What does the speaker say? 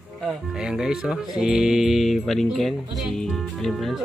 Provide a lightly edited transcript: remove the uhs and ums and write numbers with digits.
Ayan guys, oh, si Padingken, si ano ba?